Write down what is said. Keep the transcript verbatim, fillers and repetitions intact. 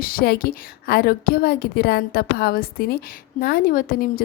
ಖುಷಿಯಾಗಿ ಆರೋಗ್ಯವಾಗಿದ್ದೀರಾ ಅಂತ ಭಾವಿಸ್ತೀನಿ. ನಾನಿವತ್ತು ನಿಮ್ಮ ಜೊತೆ.